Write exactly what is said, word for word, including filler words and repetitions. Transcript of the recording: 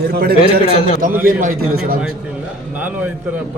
ಸೇರ್ಪಡೆ ವಿಚಾರಕ್ಕೆ ಸಂಬಂಧ ತಮಗೇನು ಮಾಹಿತಿ ಇದೆ ಸರ್? ಮಾಹಿತಿ ಇಲ್ಲ. ನಾನು ಈ ಥರ.